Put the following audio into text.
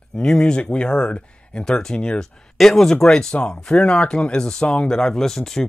New music we heard in 13 years. It was a great song. Fear Inoculum is a song that I've listened to